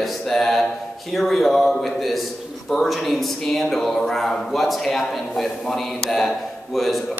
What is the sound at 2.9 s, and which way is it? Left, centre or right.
A man's voice, centre.